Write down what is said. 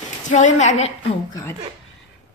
It's probably a magnet. Oh God.